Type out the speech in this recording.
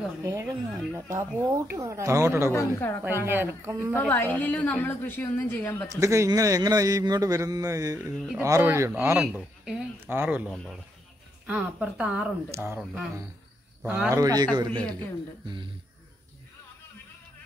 ഏഴൊന്നുമല്ല, താപ്പോട്ട്. അങ്ങോട്ട് കിടക്കുമല്ലേ? ഇപ്പൊ വയലിലും നമ്മൾ കൃഷിയൊന്നും ചെയ്യാൻ പറ്റില്ല. ഇതൊക്കെ ഇങ്ങനെ എങ്ങനെ ഈ ഇങ്ങോട്ട് വരുന്ന ആറ് വഴിയുണ്ടോ? ആറുണ്ടോ? ആറ് വല്ലതും ഉണ്ടോ അവിടെ? ആ, അപ്പുറത്ത് ആറുണ്ട്. ആറുണ്ട്. അപ്പൊ ആറ് വഴിയൊക്കെ വരുന്നതായിരിക്കും. ഉണ്ട്.